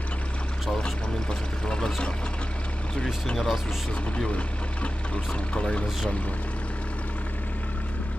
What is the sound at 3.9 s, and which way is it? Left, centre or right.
Speech, left.